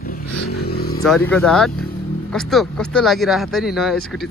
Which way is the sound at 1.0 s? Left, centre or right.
Centre.